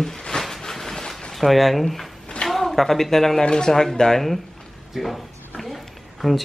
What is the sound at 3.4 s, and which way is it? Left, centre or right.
Speech, left.